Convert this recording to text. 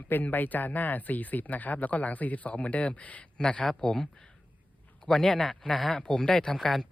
เป็นใบจานหน้า 40 นะครับ แล้วก็หลัง 42 เหมือนเดิมนะครับผม วันเนี้ยนะฮะผมได้ทำการ